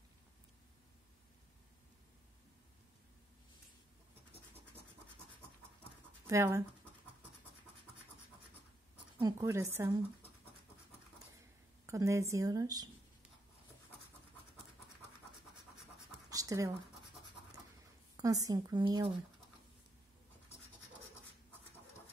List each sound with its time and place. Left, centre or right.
6.2 s speech: centre
8.9 s speech: centre
11.8 s speech: centre
16.3 s scratch: centre
18.1 s speech: centre